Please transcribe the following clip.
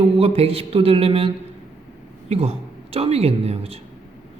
요거가 120도 되려면 이거 점이겠네요. 그죠?